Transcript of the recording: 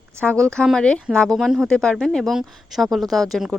ছাগল খামারে লাভবান হতে পারবেন এবং সফলতা অর্জন করতে।